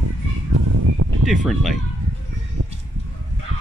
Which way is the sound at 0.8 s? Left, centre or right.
Right.